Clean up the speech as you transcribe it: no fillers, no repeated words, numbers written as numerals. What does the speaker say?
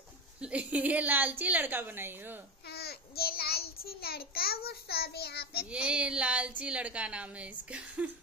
ये लालची लड़का बनाई हो? हाँ, ये लालची लड़का, वो सब यहाँ पे ये लालची लड़का नाम है इसका।